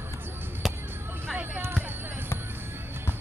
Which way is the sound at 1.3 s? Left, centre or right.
Right.